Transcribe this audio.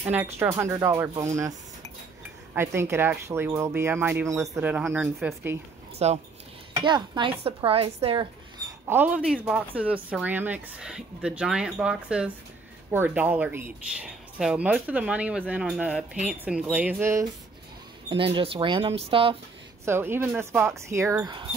An extra $100 bonus. I think it actually will be. I might even list it at 150. So yeah, nice surprise there. All of these boxes of ceramics, the giant boxes, were $1 each. So most of the money was in on the paints and glazes and then just random stuff. So even this box here